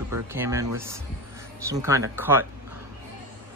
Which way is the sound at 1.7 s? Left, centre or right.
Centre.